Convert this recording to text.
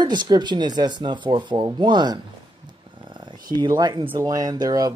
Description is Esna 441. He lightens the land thereof